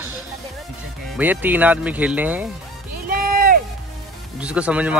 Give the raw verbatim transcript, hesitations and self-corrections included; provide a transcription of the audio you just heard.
भैया तीन आदमी खेल रहे हैं, जिसको समझ में।